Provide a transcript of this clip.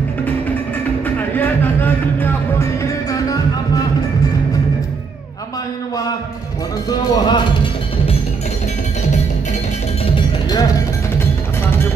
Ɛyɛ Nana Junior Ko ne yere Nana Ama Amahenewa, wɔn nso wɔ ha. Ɛyɛ Asante.